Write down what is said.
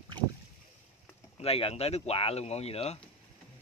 Đây gần tới Đức Hòa luôn còn gì nữa.